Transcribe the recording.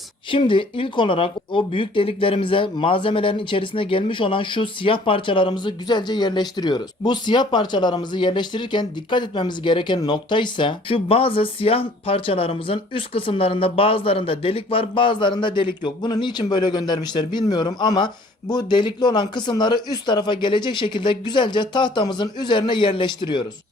Şimdi ilk olarak o büyük deliklerimize malzemelerin içerisine gelmiş olan şu siyah parçalarımızı güzelce yerleştiriyoruz. Bu siyah parçalarımızı yerleştirirken dikkat etmemiz gereken nokta ise şu bazı siyah parçalarımızın üst kısımlarında bazılarında delik var, bazılarında delik yok. Bunu niçin böyle göndermişler bilmiyorum ama bu delikli olan kısımları üst tarafa gelecek şekilde güzelce tahtamızın üzerine yerleştiriyoruz.